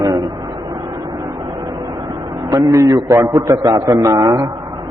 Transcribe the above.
มันมีอยู่ก่อนพุทธศาสนา